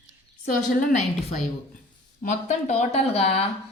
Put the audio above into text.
సోషల్లో 95. మొత్తం టోటల్గా.